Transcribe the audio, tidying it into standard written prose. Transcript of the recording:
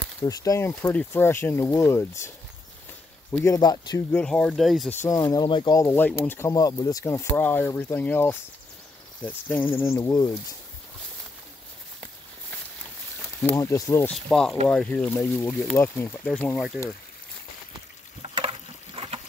They're staying pretty fresh in the woods. We get about 2 good hard days of sun. That'll make all the late ones come up, but it's going to fry everything else that's standing in the woods. We'll hunt this little spot right here. Maybe we'll get lucky. There's one right there.